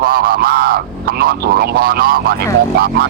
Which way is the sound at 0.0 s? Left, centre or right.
Right.